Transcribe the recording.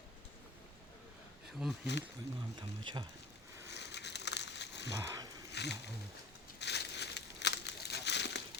ชมหินสวยงามธรรมชาติ บ้านเรา